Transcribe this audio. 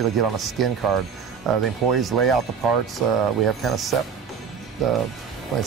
Get on a skin card. The employees lay out the parts. We have kind of set.